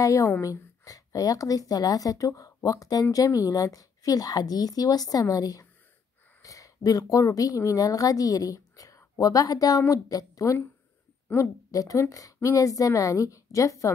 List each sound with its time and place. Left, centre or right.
0.0 s a woman's voice: left